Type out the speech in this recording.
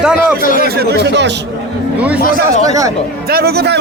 দানব। 210। 210 টাকায়। যাবে কোথায়?